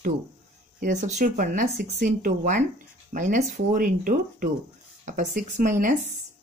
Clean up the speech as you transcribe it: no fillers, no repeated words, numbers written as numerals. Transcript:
2. இதை சப்ஸ்டியூட் பண்ணால் 6 into 1 minus 4 into 2. அப்போ 6 மைனஸ்.